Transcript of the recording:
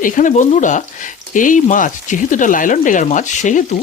এখানে বন্ধুরা এই মাছ যেহেতু এটা লাইলন ডেগার মাছ, সেহেতু